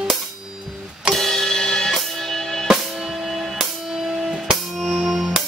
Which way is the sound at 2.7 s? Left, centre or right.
Centre.